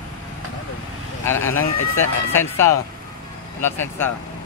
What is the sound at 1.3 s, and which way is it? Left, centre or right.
Speech, left.